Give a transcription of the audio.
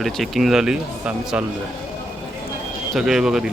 इकडे चेकिंग झाली, आता आम्ही चाललो आहे. सगळे बघा.